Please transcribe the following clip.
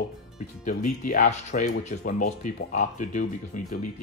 We can delete the ashtray, which is what most people opt to do, because when you delete the